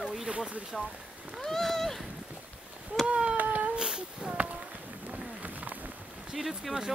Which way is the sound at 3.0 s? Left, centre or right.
Right.